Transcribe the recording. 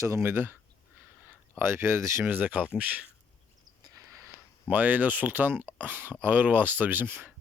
Mıydı? Alper dişimiz de kalkmış. Maya ile Sultan ağır vasıta bizim.